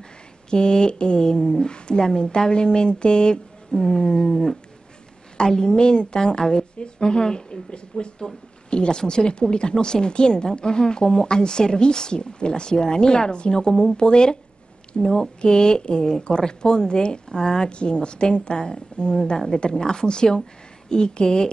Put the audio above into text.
que lamentablemente alimentan a veces que el presupuesto y las funciones públicas no se entiendan como al servicio de la ciudadanía, sino como un poder, ¿no?, que corresponde a quien ostenta una determinada función y que